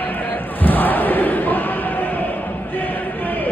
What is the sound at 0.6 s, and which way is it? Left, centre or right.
Crowd, left.